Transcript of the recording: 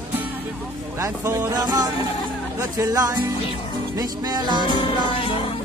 Dein Vordermann wird vielleicht nicht mehr lang bleiben.